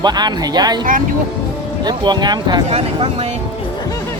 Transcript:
บ่อ่านให้ยาย อ่านอยู่ ยายปวงงามค่ะ อ่านให้ฟังไหม